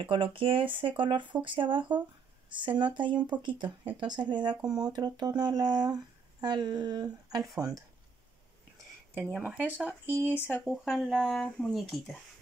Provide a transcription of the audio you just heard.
Coloqué ese color fucsia abajo, se nota ahí un poquito, entonces le da como otro tono al fondo. Teníamos eso y se agujan las muñequitas.